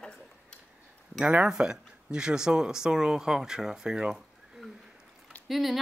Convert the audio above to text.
人家两份，你是瘦瘦肉好好吃，肥肉。嗯。玉米面。